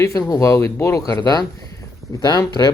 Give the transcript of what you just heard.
Шифенгу, вал відбору, кардан. І там треба.